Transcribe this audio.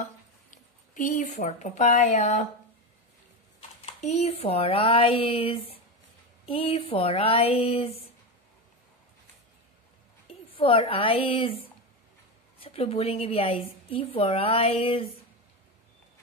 P for papaya. E for eyes. E for eyes. E for eyes. सब लोग बोलेंगे भी eyes. E for eyes.